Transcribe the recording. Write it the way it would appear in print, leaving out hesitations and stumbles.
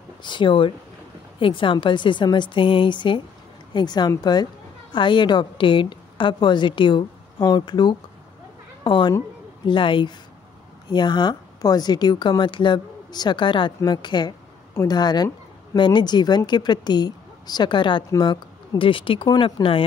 Sure. Example से समझते हैं इसे। Example, I adopted a positive outlook on life. यहाँ पॉजिटिव का मतलब सकारात्मक है। उदाहरण, मैंने जीवन के प्रति सकारात्मक दृष्टिकोण अपनाया।